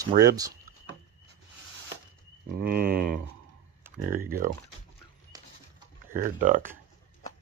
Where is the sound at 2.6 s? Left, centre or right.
Right.